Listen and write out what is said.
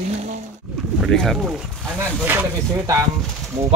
สวัสดีครับ อันนั้นผมก็เลยไปซื้อตามหมู่